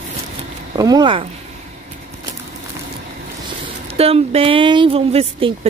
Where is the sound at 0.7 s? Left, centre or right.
Centre.